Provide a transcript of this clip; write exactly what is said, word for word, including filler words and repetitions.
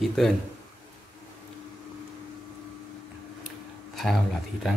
Ký tên. Town là thị trấn.